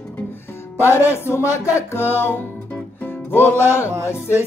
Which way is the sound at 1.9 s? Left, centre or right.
Left.